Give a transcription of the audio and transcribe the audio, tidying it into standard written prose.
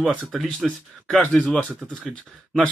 Вас это личность, каждый из вас это, так сказать, наш.